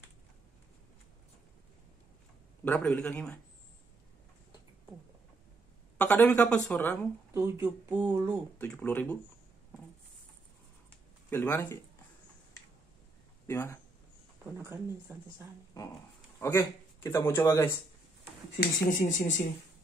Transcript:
Berapa dibelikan ini, Mak? Pakademi kapang suaramu? 70. 70.000? Beli di mana ki? Di mana? Ponakannya Tante Sani. Oh. Oke, kita mau coba, guys. Sini, sini, sini, sini, sini.